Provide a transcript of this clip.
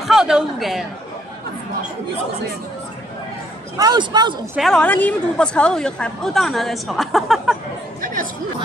好豆腐干。保算了，那你们都不抽，又还不当那在抽。那边抽。